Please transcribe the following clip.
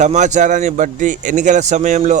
సమాచారాన్ని బట్టి ఎన్నికల సమయంలో.